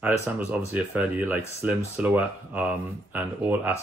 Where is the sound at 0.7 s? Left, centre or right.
Centre.